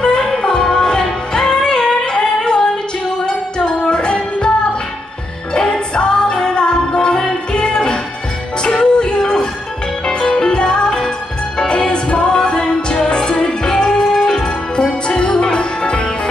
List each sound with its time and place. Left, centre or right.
0.0 s music: left
2.4 s female singing: left
3.5 s music: left
5.5 s music: left
10.4 s music: left
11.9 s music: left
14.1 s music: centre
14.8 s music: left